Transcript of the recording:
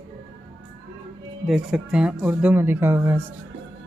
देख सकते हैं उर्दू में लिखा हुआ है।